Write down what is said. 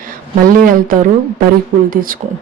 మళ్ళీ వెళ్తారు పరిగి పూలు.